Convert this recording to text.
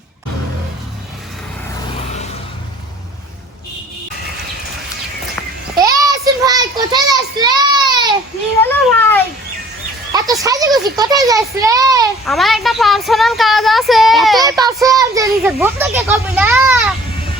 এ ইয়াসিন ভাই, কোথায় যাস রে? কি হলো ভাই? এত সাজে গুছি কোথায় যাস রে? আমার একটা পার্সোনাল কাজ আছে। এতই পার্সোনাল যে নিজের বন্ধুকে কবি না।